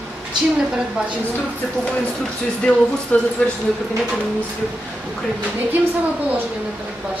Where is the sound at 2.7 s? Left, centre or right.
Centre.